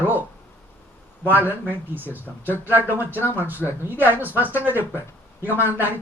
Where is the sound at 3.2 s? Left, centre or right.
Left.